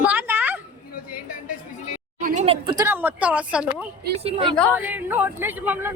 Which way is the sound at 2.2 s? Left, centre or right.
Right.